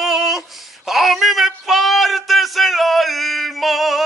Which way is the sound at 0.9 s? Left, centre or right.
Centre.